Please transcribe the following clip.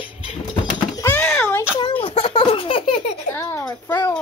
Ow, I fell over. Ow, I fell.